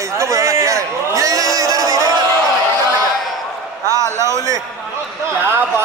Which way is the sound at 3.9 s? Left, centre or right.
Right.